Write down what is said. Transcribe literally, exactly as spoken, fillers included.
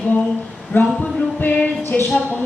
এবং রংপুর গ্রুপের যেসব।